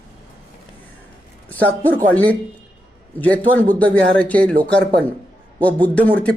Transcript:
सातपूर कॉलनीत जेतवन बुद्ध विहाराचे लोकार्पण व बुद्धमूर्ती.